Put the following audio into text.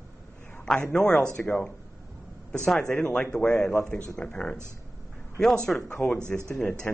I had nowhere else to go. Besides, I didn't like the way I had left things with my parents. We all sort of coexisted in a tense